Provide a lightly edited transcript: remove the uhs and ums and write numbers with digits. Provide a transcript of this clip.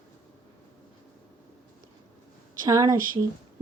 छान अशी.